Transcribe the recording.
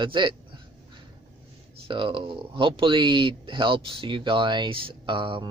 That's it. So hopefully it helps you guys.